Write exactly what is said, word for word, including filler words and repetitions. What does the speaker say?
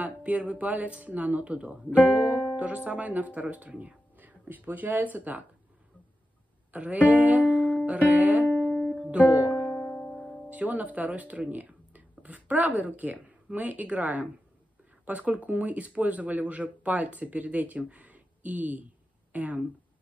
Первый палец на ноту до. До. То же самое на второй струне. Значит, получается так. Ре, ре, до. Все на второй струне. В правой руке мы играем, поскольку мы использовали уже пальцы перед этим И, М,